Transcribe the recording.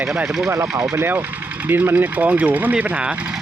ก็ได้สมมติว่าเราเผาไปแล้ว ดินมันกองอยู่ไม่มีปัญหา